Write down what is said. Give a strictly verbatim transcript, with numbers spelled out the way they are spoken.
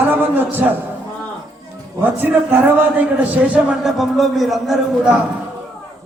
చాలా మంది వచ్చారు. వచ్చిన తర్వాత ఇక్కడ శేష మంటపంలో మీరందరూ కూడా.